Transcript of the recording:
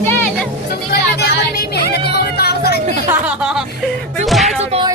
Subscribe kaya ako ni Mimi. Nag-comment ako sa kanya. Support, support.